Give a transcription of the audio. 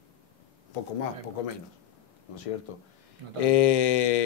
Poco más, poco menos, ¿no es cierto?